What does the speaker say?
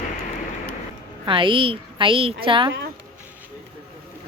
आई, आई, चहा.